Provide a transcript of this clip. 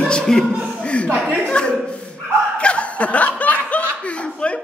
Tá quente? Foi.